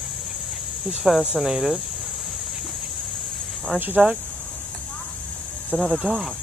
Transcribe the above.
He's fascinated. Aren't you, Doug? It's another dog.